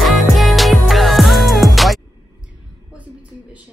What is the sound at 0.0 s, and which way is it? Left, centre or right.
Music, centre.